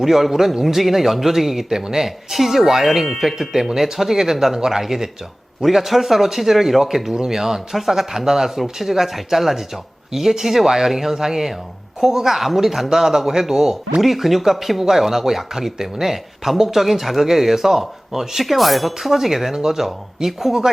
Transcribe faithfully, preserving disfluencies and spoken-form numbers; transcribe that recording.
우리 얼굴은 움직이는 연조직이기 때문에 cheese wiring effect 때문에 처지게 된다는 걸 알게 됐죠. 우리가 철사로 치즈를 이렇게 누르면 철사가 단단할수록 치즈가 잘 잘라지죠. 이게 cheese wiring 현상이에요. 코그가 아무리 단단하다고 해도 우리 근육과 피부가 연하고 약하기 때문에 반복적인 자극에 의해서 쉽게 말해서 틀어지게 되는 거죠. 이 코그가